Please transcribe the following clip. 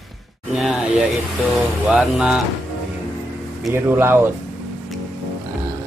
Yaitu warna biru laut. Nah,